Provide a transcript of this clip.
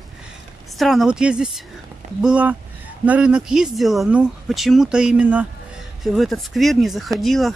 Странно, вот я здесь была, на рынок ездила, но почему-то именно в этот сквер не заходила.